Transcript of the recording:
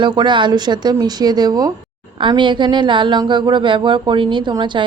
ভালো করে আলুর সাথে মিশিয়ে দেব। আমি এখানে লাল লঙ্কা গুঁড়ো ব্যবহার করিনি, তোমরা চাইলে।